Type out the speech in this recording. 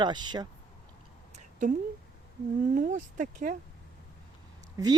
Краща. Тому, ну, ось таке.